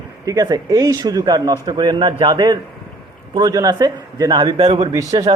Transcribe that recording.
ঠিক আছে? এই সুযোগ আর নষ্ট করেন না। যাদের প্রয়োজন আছে যে না হাবিব ভাইয়ের উপর বিশ্বাস।